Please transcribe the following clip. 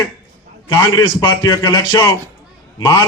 Congress party యొక్క లక్ష్యం. మా.